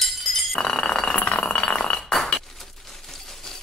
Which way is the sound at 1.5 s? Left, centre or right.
Left.